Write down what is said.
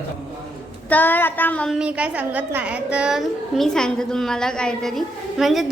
तर आता मम्मी काय सांगत नाही, तर मी सांगते तुम्हाला काहीतरी म्हणजे.